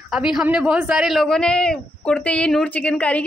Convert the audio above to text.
अभी हमने बहुत सारे लोगों ने कुर्ते ये नूर चिकनकारी।